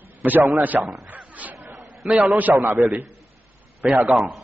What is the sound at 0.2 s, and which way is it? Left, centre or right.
Speech, right.